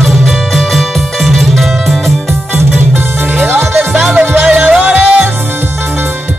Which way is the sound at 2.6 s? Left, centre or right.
Right.